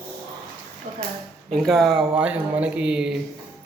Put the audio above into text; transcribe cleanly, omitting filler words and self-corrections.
ఇంకా మనకి.